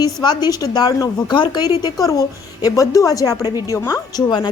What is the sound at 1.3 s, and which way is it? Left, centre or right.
A woman's voice, left.